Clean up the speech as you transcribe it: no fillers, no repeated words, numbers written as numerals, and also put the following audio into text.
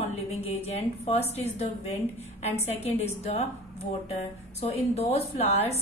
Non-living agent. First is the wind and second is the water. So in those flowers